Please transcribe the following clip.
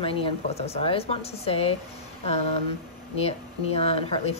My neon pothos. I always want to say neon heartleaf